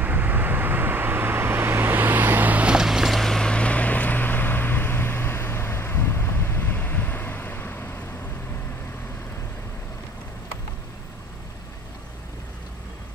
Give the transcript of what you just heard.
(no speech)